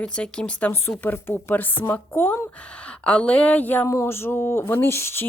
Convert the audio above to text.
Якимсь там супер-пупер смаком, але я можу, вони щирі.